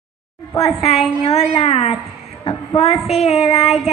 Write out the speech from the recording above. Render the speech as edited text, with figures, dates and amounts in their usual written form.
Po sa inyo lahat. Ako po si Elijah.